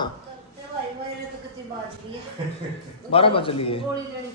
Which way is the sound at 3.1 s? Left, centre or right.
Centre.